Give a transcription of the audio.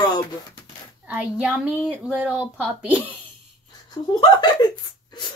A yummy little puppy. What?